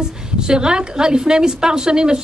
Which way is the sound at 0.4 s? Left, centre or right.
Centre.